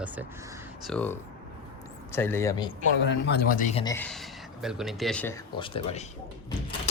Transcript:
আছে। সো চাইলেই আমি মনে করেন মাঝে মাঝে এখানে ব্যালকনিতে এসে বসতে পারি।